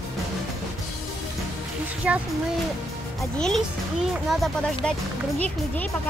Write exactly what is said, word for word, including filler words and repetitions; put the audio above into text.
И сейчас мы оделись, и надо подождать других людей, пока.